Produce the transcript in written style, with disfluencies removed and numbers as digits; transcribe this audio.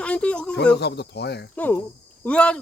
아닌데 여기 왜 변호사보다 더해. 왜?